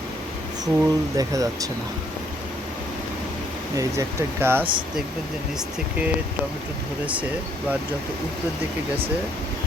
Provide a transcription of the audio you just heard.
ফুল দেখা যাচ্ছে না। এই যে একটা গাছ দেখবেন যে নিচ থেকে টমেটো ধরেছে, বা যত উপরের দিকে গেছে।